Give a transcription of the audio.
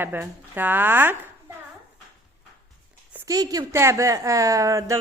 Так. Да. Скільки в тебе?